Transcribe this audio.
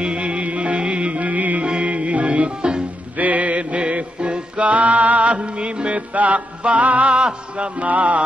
Δεν έχουν κάνει με τα βάσανα.